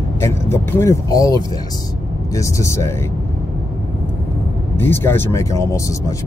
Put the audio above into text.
And the point of all of this is to say, these guys are making almost as much